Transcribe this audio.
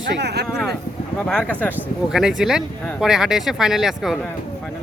আমরা ভাইয়ের কাছে আসছি। ওখানেই ছিলেন, হ্যাঁ। পরে হাটে এসে ফাইনালি আজকে হলো। ফাইনাল।